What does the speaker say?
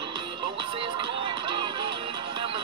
But we say it's cool. Family.